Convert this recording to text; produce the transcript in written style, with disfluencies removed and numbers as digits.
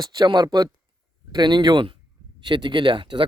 च्या मार्फत ट्रेनिंग घेऊन शेती केल्या त्याचा.